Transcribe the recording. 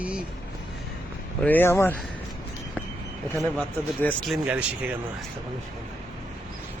ওরে আমার এখানে বাচ্চাদের রেসলিং গাড়ি শিখে গেল।